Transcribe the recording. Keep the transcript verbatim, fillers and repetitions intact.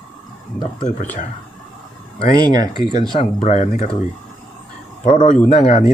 ดรประชา นี่ไงคือการสร้างแบรนด์ให้กับตัวเอง เพราะเราอยู่หน้างานนี้